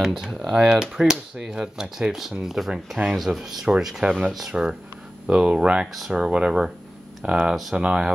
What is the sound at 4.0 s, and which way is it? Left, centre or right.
Speech, centre.